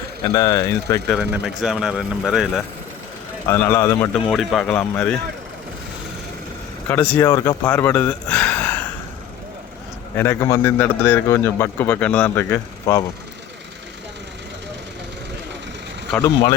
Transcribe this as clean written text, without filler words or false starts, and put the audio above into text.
ஏண்டா இன்ஸ்பெக்டர் என்ன எக்ஸாமினர் என்ன வரையில, அதனால் அதை மட்டும் ஓடி பார்க்கலாம் மாதிரி. கடைசியாக ஒருக்கா பார்படுது. எனக்கும் வந்து இந்த இடத்துல இருக்க கொஞ்சம் பக்கு பக்குன்னு தான் இருக்குது. பாப்போம். கடும் மழை.